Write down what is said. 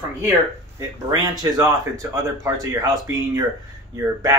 From here, it branches off into other parts of your house, being your